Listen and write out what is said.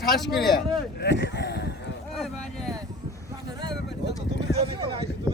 ঠাস করে।